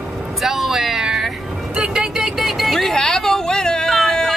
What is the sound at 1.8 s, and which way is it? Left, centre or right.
Music, centre.